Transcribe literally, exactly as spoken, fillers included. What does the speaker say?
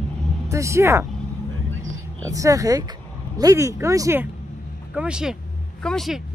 Dus ja, dat zeg ik. Lady, kom eens hier. Kom eens hier. Kom eens hier.